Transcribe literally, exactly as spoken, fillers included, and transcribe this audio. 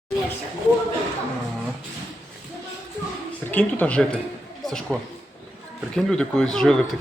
Ага. Прикинь тут жити, Сашко. Прикинь, люди колись жили в такій.